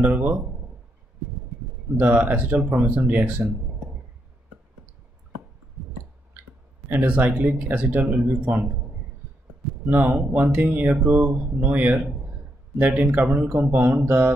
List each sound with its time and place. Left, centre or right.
0.0 s speech: right
2.0 s speech: centre
6.9 s speech: centre
9.8 s speech: right